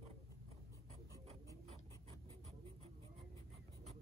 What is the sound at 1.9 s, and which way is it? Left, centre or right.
Printer, centre.